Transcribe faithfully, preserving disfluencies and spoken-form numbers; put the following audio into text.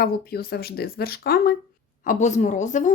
Каву п'ю завжди з вершками або з морозивом.